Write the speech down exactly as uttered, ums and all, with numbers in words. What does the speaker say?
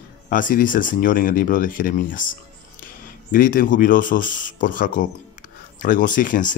Así dice el Señor en el libro de Jeremías. Griten jubilosos por Jacob, regocíjense.